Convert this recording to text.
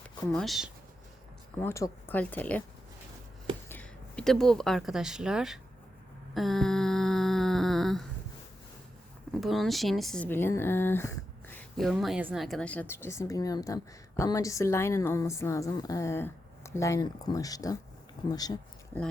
Bir kumaş. Ama çok kaliteli. Bir de bu arkadaşlar. Bunun şeyini siz bilin. Yoruma yazın arkadaşlar. Türkçesini bilmiyorum tam. Almancası Leinen olması lazım. Leinen kumaşı da. Kumaşı.